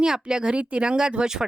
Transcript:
आपल्या घरी तिरंगा ध्वज.